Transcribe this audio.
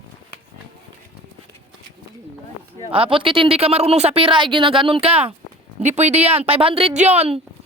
Ah, porket hindi ka marunong sa pira, ay ginaganon ka. Hindi pwede yan. 500 yon.